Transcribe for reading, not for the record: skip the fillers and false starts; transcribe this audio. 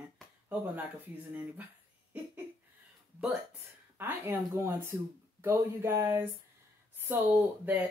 Hope I'm not confusing anybody. But I am going to go, you guys, so that